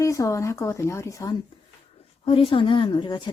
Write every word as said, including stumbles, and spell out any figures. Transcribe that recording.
허리선 할 거거든요. 허리선. 허리선은 우리가